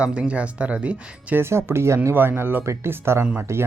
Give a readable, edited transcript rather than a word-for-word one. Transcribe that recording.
Something చేస్తారు. అది చేసి అప్పుడు ఇవన్నీ వాయినాల్లో పెట్టి ఇస్తారనమాట.